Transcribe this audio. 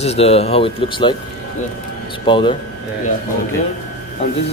This is the how it looks like. Yeah. It's powder. Yeah, powder. And this.